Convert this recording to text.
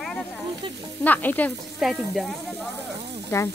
না, এটা হচ্ছে static dance. Dance.